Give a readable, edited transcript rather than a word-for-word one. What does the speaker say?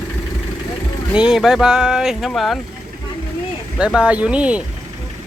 นี่ bye bye น้ำหวาน bye bye อยู่นี่